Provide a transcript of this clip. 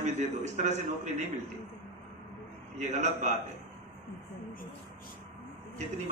हमें दे दो, इस तरह से नौकरी नहीं मिलती। ये गलत बात है। जितनी।